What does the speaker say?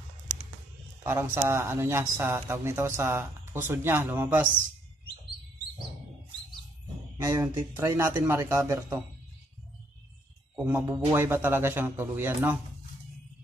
Parang sa ano niya, sa tawag nito, sa pusod niya lumabas. Ngayon, try natin ma-recover to. Kung mabubuhay ba talaga siyang tuluyan, no?